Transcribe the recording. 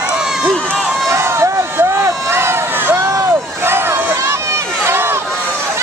Go, Zach! Go!